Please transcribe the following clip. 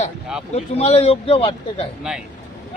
तर तुम्हाला योग्य वाटते काय? नाही.